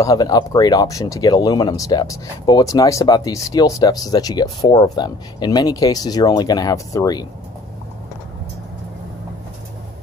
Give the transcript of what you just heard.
Have an upgrade option to get aluminum steps. But what's nice about these steel steps is that you get 4 of them. In many cases, you're only going to have 3.